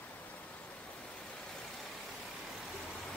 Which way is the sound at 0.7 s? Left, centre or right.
Centre.